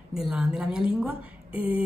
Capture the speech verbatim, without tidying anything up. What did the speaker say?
nella, nella mia lingua. E